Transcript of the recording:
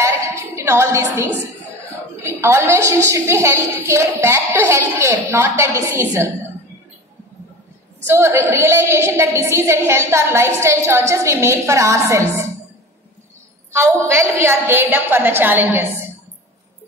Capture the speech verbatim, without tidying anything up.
Paradigm shift in all these things. Always it should be health care back to health care, not the disease. So re- realization that disease and health are lifestyle choices we make for ourselves. How well we are geared up for the challenges.